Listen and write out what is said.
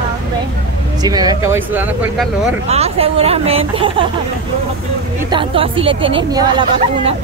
Si me ves que voy sudando por el calor. Ah, seguramente. Y tanto así le tienes miedo a la vacuna.